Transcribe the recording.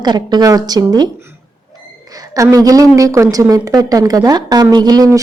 కరెక్ట్గా వచ్చింది. ఆ మిగిలింది కొంచెం ఎత్తి పెట్టాను కదా, ఆ మిగిలిన.